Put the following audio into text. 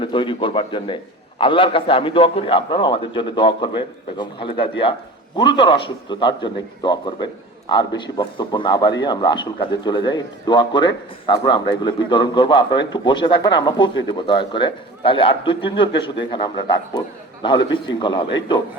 তৈরি করবার জন্য আল্লাহর কাছে আমি দোয়া করি, আপনারাও আমাদের জন্য দোয়া করবেন। বেগম খালেদা জিয়া গুরুতর অসুস্থ, তার জন্য একটু দোয়া করবেন। আর বেশি বক্তব্য না বাড়িয়ে আমরা আসল কাজে চলে যাই। একটু দোয়া করে তারপর আমরা এগুলো বিতরণ করবো। আপনারা একটু বসে থাকবেন, আমরা পৌঁছে দেবো দয়া করে। তাহলে আর দুই তিনজনকে শুধু এখানে আমরা ডাকবো, নাহলে বিশৃঙ্খলা হবে। এই তো।